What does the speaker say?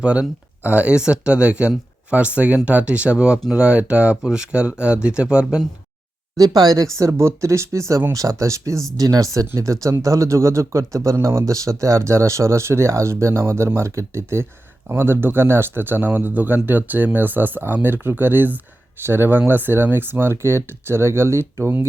পারেন। এই সেটটা দেখেন, first second third হিসাবেও আপনারা এটা পুরস্কার দিতে পারবেন। যদি পাইরেক্সের 32 পিস এবং 27 piece dinner set নিতে চান তাহলে যোগাযোগ করতে পারেন আমাদের সাথে। আর যারা সরাসরি আসবেন আমাদের মার্কেটটিতে, আমাদের দোকানে আসতে চান, আমাদের দোকানটি হচ্ছে Messrs Amir crockeries, Sherebangla ceramics market, Cheragali, Tongi.